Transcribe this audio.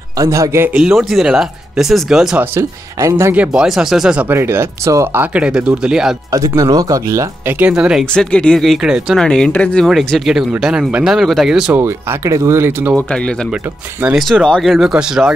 ಅಂದಹಾಗೆ ಇಲ್ಲಿ ನೋಡ್ತಿದ್ದೀರಲ್ಲ, this is girls hostel and ಹಾಗೆ ಬಾಯ್ಸ್ ಹಾಸ್ಟೆಲ್ ಸಹ ಸಪರೇಟ್ ಇದೆ. ಸೊ ಆ ಕಡೆ ಇದೆ ದೂರದಲ್ಲಿ, ಅದಕ್ಕೆ ನಾನು ಹೋಗೋಕ್ಕಾಗಲಿಲ್ಲ. ಯಾಕೆ ಅಂತಂದರೆ ಎಕ್ಸಿಟ್ ಗೇಟ್ ಈ ಕಡೆ ಇತ್ತು, ನಾನು ಎಂಟ್ರೆನ್ಸ್ ನೋಡಿ ಎಕ್ಸಿಟ್ ಗೇಟಿಗೆ ಬಂದ್ಬಿಟ್ಟೆ. ನನಗೆ ಬಂದಾದ್ಮೇಲೆ ಗೊತ್ತಾಗಿದ್ದು, ಸೊ ಆ ಕಡೆ ದೂರದಲ್ಲಿ ಇತ್ತು ಅಂತ ಹೋಗೋಕ್ಕಾಗಲಿಲ್ಲ ಅಂದ್ಬಿಟ್ಟು. ನಾನು ಎಷ್ಟು ರಾಗ್ ಹೇಳ್ಬೇಕು ಅಷ್ಟು ರಾಗ್.